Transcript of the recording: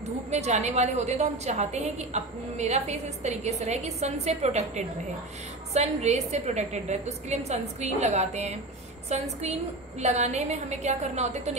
धूप में जाने वाले होते हैं तो हम चाहते हैं कि मेरा फेस इस तरीके से रहे कि सन से प्रोटेक्टेड रहे, सन रेज से प्रोटेक्टेड रहे। तो उसके लिए हम सनस्क्रीन लगाते हैं। सनस्क्रीन लगाने में हमें क्या करना होता है, तो।